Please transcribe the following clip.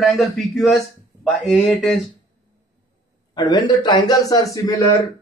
Triangle PQS by AA test. And when the triangles are similar,